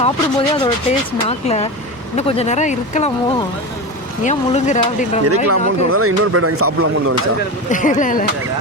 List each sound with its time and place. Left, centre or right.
0.0 s speech: centre
5.2 s speech: right
7.7 s speech: left